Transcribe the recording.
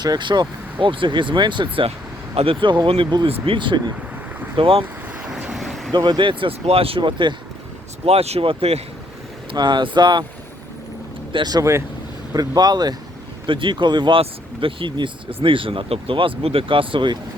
Що якщо обсяги зменшаться, а до цього вони були збільшені, то вам доведеться сплачувати за те, що ви придбали, тоді, коли у вас дохідність знижена. Тобто у вас буде касовий.